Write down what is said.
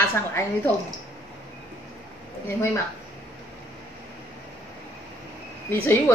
上来你痛，你会吗？你随我。